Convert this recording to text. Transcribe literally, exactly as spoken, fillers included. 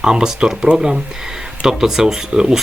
Ambassador Program, тобто це.